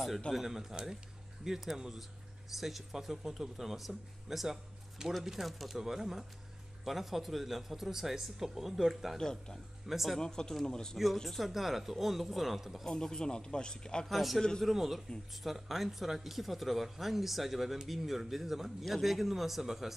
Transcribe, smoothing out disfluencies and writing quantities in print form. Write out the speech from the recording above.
Tamam. Düzenleme tarihi. 1 Temmuz'u seçip fatura kontrol butonuna bastım. Mesela burada bir tane fatura var ama bana fatura edilen fatura sayısı toplamda 4 tane. 4 tane. Mesela O zaman fatura numarasına bakacağız. yok, tutar daha rahat. 19 16 bak. 19 16 baştaki. Aktar Ha şöyle bir diyeceğiz. durum olur. Tutar aynı tutar iki fatura var. Hangisi acaba ben bilmiyorum dediğin zaman ya belge numarasına bakarsın.